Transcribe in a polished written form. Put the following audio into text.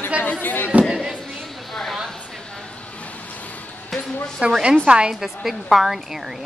So we're inside this big barn area.